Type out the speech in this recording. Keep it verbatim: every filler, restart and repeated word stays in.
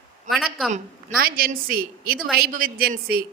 வணக்கம், நான் ஜென்சி. இது vibe with gen Z.